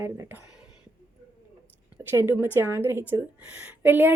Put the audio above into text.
കേട്ടോ. പക്ഷേ എന്റെ ഉമ്മച്ചി ആഗ്രഹിച്ചത് വെള്ളിയാഴ്ച.